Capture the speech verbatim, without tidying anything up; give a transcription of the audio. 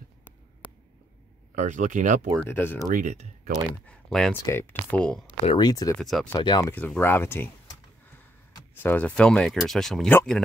Or is looking upward, it doesn't read it, going landscape to full. But it reads it if it's upside down because of gravity. So as a filmmaker, especially when you don't get enough